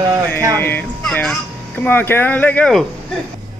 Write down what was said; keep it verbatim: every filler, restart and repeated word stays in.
Uh, County. Yeah. Come on, County, let go.